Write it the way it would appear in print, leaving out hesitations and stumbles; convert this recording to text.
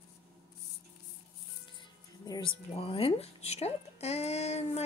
And there's one strip, and my